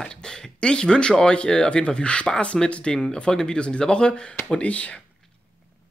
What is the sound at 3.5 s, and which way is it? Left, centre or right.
Speech, left.